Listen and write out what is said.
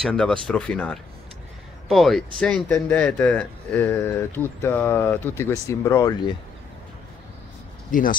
Si andava a strofinare. Poi, se intendete tutti questi imbrogli di